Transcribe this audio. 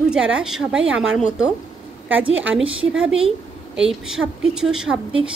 যারা সবাই আমার মতো, কাজে আমি সেভাবেই এই সব কিছু সব দিক।